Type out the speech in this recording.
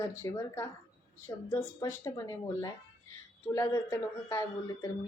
घरचे बरं का, शब्द स्पष्टपणे बोललाय. तुला जर ते लोक काय बोलले तर मी.